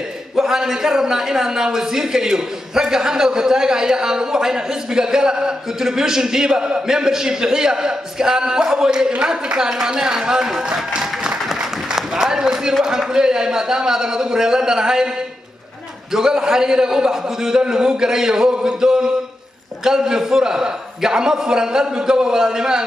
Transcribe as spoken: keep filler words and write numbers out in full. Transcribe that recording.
Waxaan idinka rabnaa inaanaan wasiirka iyo ragga hanqalka taagahaya aan lagu waxayna xisbiga gala, contribution dhiiba, membership bixiya, iska aan waxa weeye imaantinkaan imaanay aan imaano. Macaali wasiir, waxaan ku leeyahay, maadaama aadan adigu reer London ahayn, gogol xariira ubax guduudan lagu garayo, hoo guddoon, qalbi fura, gacmo furan, qalbi goba, walaalnimo aan.